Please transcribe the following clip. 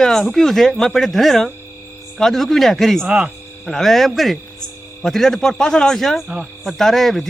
હુક્યું છે, મારે પડે ધનેરા કાદુ હુકવી ના કરી. હા. અને હવે એમ કરી ભત્રીજા તો પાછળ આવશે. હા. પણ તારે.